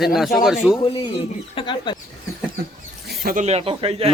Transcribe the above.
નાસ્તો કરશું. તો લેટો ખાઈ જાય.